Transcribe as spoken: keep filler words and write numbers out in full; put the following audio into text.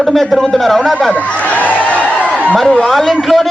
మీద తిరుగుతున్నారు, అవునా కాదా? మరి వాళ్ళ ఇంట్లోనే.